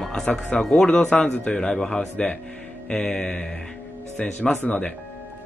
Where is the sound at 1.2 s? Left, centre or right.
Left.